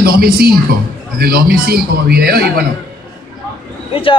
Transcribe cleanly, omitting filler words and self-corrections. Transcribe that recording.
2005, desde el 2005 como video y bueno.